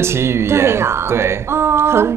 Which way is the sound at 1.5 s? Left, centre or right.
Right.